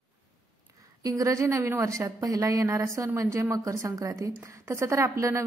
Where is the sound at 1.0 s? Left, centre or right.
Right.